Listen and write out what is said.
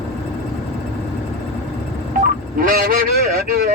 Navani.